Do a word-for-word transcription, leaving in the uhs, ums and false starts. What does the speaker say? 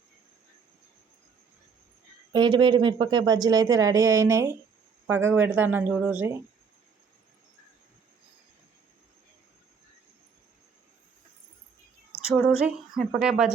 వేడి వేడి మిరపకాయ బజ్జీలు అయితే రెడీ అయినాయి. పక్కకు పెడతాను చూడుర్రి. చూడుర్రి మిరపకాయ బజ్జీ.